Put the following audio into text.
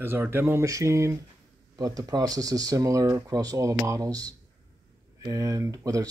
As our demo machine, but the process is similar across all the models, and whether it's